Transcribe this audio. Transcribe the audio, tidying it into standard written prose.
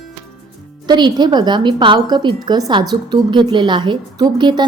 तर इथे बघा, मी पाव कप इतकं साजूक तूप घेतलेलं आहे. तूप घेताना